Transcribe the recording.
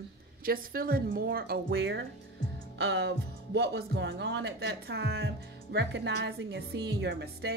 Just feeling more aware of what was going on at that time, recognizing and seeing your mistakes.